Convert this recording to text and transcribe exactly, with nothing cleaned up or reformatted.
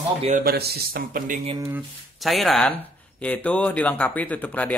Mobil bersistem pendingin cairan, yaitu dilengkapi tutup radiator.